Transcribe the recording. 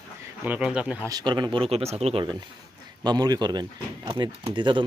মনে করেন যে আপনি হাঁস করবেন, গরু করবেন, ছাগল করবেন বা মুরগি করবেন, আপনি দ্বিধাদ্বন্দ্ব।